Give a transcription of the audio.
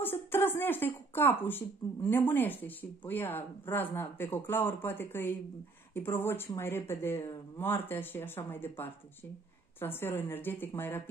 Se trăsnește cu capul și nebunește și o ia razna pe coclauri, poate că îi provoci mai repede moartea și așa mai departe. Și transferul energetic mai rapid.